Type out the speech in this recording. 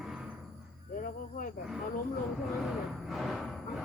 เดี๋ยวเราก็ค่อยแบบเอาล้มลงใช่ไหมเนี่ย